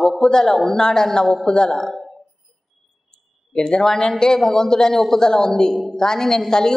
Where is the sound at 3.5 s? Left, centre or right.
Centre.